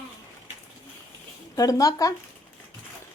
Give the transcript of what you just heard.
കിടന്നോക്കാം.